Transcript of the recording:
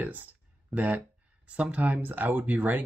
That sometimes I would be writing.